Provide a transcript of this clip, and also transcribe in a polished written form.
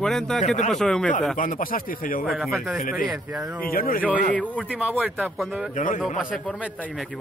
40, ¿qué te pasó en meta? Claro, cuando pasaste dije yo, voy con él, Bueno, la falta de que le dé. experiencia, ¿no? Y yo no le digo nada. Y última vuelta cuando Yo no le digo nada, pasé por meta y me equivoqué.